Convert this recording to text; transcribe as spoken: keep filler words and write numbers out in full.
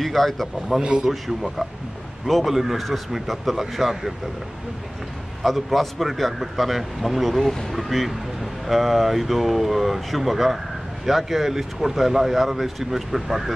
ಈಗ ಆಯ್ತಪ್ಪ, Mangaluru, Shivamogga global investors meet ಹತ್ತು ಲಕ್ಷ ಅಂತ ಹೇಳ್ತಾ ಇದ್ದಾರೆ. ಅದು ಪ್ರಾಸ್ಪರಿಟಿ ಆಗ್ಬೇಕು ತಾನೆ. ಮಂಗಳೂರು, ಉಡುಪಿ, ಆ, ಇದು ಶಿವಮೊಗ್ಗ ಯಾಕೆ ಲಿಸ್ಟ್ ಕೊಡ್ತಾ ಇಲ್ಲ? ಯಾರು ಎಷ್ಟು ಇನ್ವೆಸ್ಟ್ಮೆಂಟ್ ಮಾಡ್ತಾ?